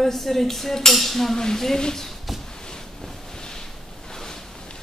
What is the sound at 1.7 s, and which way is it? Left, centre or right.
Speech, left.